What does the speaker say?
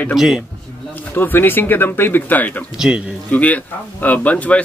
जी। तो फिनिशिंग के दम पे ही बिकता है आइटम। जी जी। क्योंकि बंच वाइज।